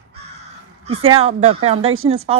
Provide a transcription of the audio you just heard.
You see how the foundation is falling?